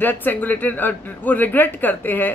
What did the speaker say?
Death strangulated, वो regret करते हैं।